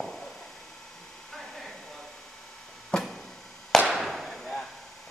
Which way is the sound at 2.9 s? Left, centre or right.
Centre.